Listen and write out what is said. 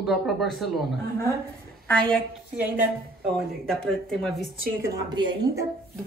Mudar para Barcelona. Uhum. Aí aqui ainda, olha, dá pra ter uma vistinha que eu não abri ainda, do